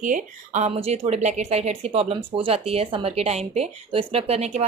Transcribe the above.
मुझे थोड़े black heads white heads की प्रॉब्लम्स हो जाती है समर के टाइम पे, तो स्क्रब करने के बाद।